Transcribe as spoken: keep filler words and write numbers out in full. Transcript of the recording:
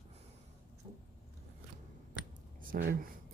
So.